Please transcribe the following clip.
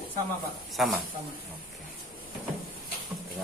Sama, Pak. Sama? Sama. Oke.